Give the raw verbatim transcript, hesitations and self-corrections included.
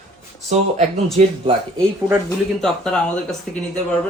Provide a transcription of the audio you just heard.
So একদম jet black. এই প্রোডাক্টগুলি কিন্তু আপনারা আমাদের কাছ থেকে নিতে পারবেন।